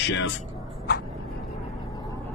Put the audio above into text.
Chef.